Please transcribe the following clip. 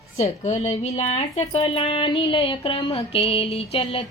सकल विलास कला निलय क्रम केली चलती.